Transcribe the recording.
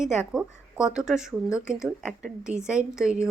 দেখো কতটা সুন্দর কিন্তু একটা ডিজাইন তৈরি।